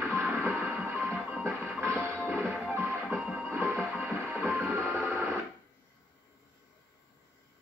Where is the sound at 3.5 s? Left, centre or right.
Right.